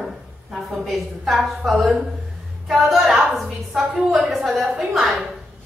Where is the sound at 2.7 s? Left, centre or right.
Centre.